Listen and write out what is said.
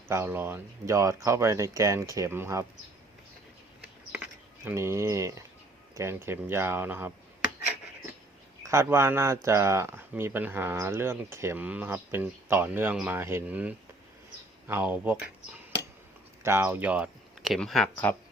กาวร้อนหยอดเข้าไปในแกนเข็มครับ อันนี้ แกนเข็มยาวนะครับ คาดว่าน่าจะมีปัญหาเรื่องเข็มนะครับ เป็นต่อเนื่องมาเห็น เอาพวก กาวหยอดเข็มหักครับ